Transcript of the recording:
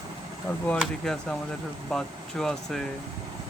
তারপর এদিকে আছে আমাদের বাচ্চু আছে।